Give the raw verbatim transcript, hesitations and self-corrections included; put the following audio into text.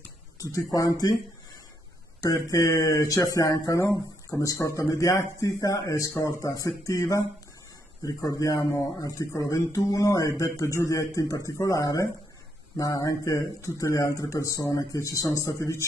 Tutti quanti, perché ci affiancano come scorta mediatica e scorta affettiva. Ricordiamo Articolo ventuno e Beppe Giulietti in particolare, ma anche tutte le altre persone che ci sono state vicine.